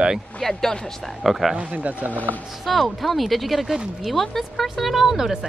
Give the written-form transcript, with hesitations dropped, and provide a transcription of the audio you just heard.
Bag? Yeah, don't touch that. Okay. I don't think that's evidence. So, tell me, did you get a good view of this person at all? Notice